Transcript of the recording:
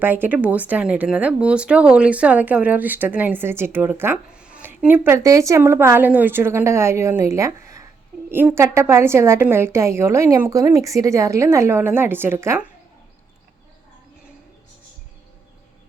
Packet ബൂസ്റ്റാണ് ഇടുന്നത്. ബൂസ്റ്റോ ഹോർലിക്സോ അതൊക്കെ അവരവരുടെ ഇഷ്ടത്തിനനുസരിച്ച് ഇട്ട് കൊടുക്കാം. ഇനി പ്രത്യേകിച്ച് നമ്മൾ പാലൊന്നും ഒഴിച്ചു കൊടുക്കേണ്ട കാര്യമൊന്നുമില്ല. ഈ കട്ട പാൽ ചെറുതായിട്ട് മെൽറ്റ് ആയിക്കോളൂ. ഇനി നമുക്കൊന്ന് മിക്സിയുടെ ജാറിൽ നല്ലപോലെ ഒന്ന് അടിച്ചെടുക്കാം.